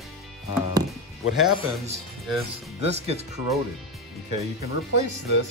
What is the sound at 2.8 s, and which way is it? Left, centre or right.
Speech, centre.